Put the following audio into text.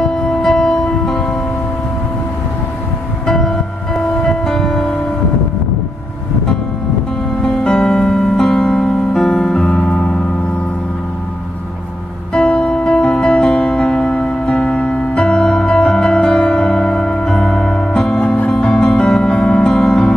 (no speech)